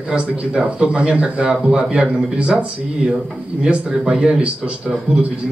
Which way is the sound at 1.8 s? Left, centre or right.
Right.